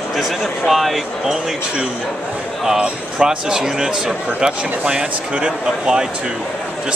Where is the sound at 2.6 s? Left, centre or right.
Centre.